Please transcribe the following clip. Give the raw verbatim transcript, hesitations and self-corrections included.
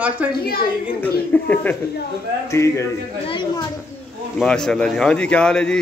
ठीक है जी, माशाल्लाह जी। हाँ जी, क्या हाल है जी?